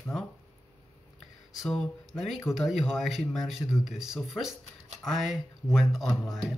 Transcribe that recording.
Now. So let me go tell you how I actually managed to do this. So first, I went online.